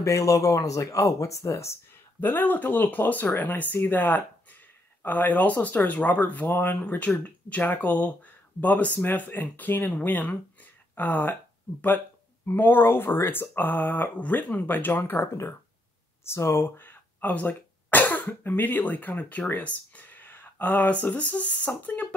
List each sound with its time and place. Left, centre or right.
0.0 s speech: left
2.1 s speech: left
12.4 s speech: left